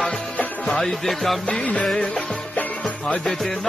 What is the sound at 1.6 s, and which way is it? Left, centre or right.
Music, left.